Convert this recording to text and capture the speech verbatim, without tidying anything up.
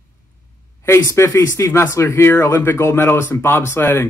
Hey Spiffy, Steve Mesler here, Olympic gold medalist in bobsled and